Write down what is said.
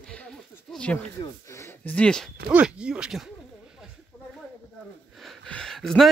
Чем здесь. Ой, ёшкин. Знаешь,